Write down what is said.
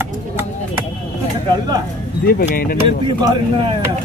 அதுதான். தீபக் என்ன? எடுத்துக்க பாருங்க.